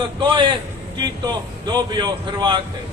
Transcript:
Za to je Tito dobio Hrvate.